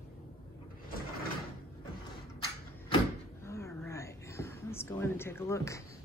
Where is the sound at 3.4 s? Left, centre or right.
Centre.